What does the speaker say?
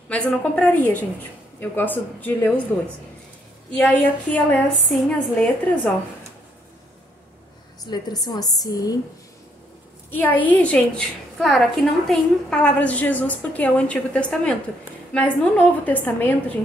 Mas eu não compraria, gente. Eu gosto de ler os dois. E aí aqui ela é assim, as letras, ó. As letras são assim. E aí, gente, claro, aqui não tem palavras de Jesus porque é o Antigo Testamento. Mas no Novo Testamento, gente,